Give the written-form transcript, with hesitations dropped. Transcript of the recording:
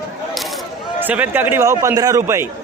सफेद काकडी भाव 15 रुपये.